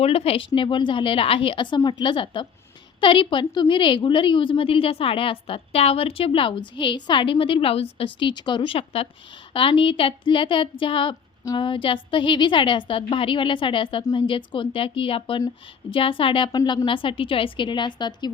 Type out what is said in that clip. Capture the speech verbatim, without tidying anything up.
Old fashionable झालेलं आहे असं म्हटलं जातं. तरी पण तुम्ही रेग्युलर यूजमधील ज्या साड्या असतात त्यावरचे ब्लाऊज हे साडीमधील ब्लाऊज स्टिच करू शकतात. आणि त्यातल्या त्यात ज्या जास्त हेवी साड्या असतात, भारीवाल्या साड्या असतात, म्हणजेच कोणत्या की आपण ज्या साड्या आपण लग्नासाठी चॉईस केलेल्या असतात की.